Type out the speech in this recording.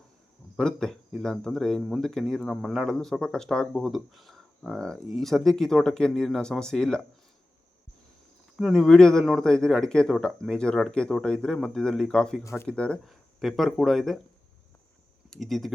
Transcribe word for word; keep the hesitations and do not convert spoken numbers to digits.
ಬರುತ್ತೆ. ಇಲ್ಲ ಅಂತಂದರೆ ಇನ್ನು ಮುಂದಕ್ಕೆ ನೀರು ನಮ್ಮ ಮಲೆನಾಡಲ್ಲೂ ಸ್ವಲ್ಪ ಕಷ್ಟ ಆಗಬಹುದು. ಈ ಸದ್ಯಕ್ಕೆ ಈ ತೋಟಕ್ಕೆ ನೀರಿನ ಸಮಸ್ಯೆ ಇಲ್ಲ. ಇನ್ನು ನೀವು ವಿಡಿಯೋದಲ್ಲಿ ನೋಡ್ತಾ ಇದ್ದೀರಿ ಅಡಿಕೆ ತೋಟ, ಮೇಜರ್ ಅಡಿಕೆ ತೋಟ ಇದ್ದರೆ ಮಧ್ಯದಲ್ಲಿ ಕಾಫಿ ಹಾಕಿದ್ದಾರೆ, ಪೆಪ್ಪರ್ ಕೂಡ ಇದೆ. ಇದ್ದಿದ್ದ.